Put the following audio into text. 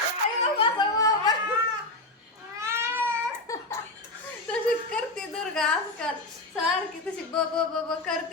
अरे बाबा, बाबा. तशीच करते दुर्गा आजकाल, सारखी तशी ब ब ब ब करते.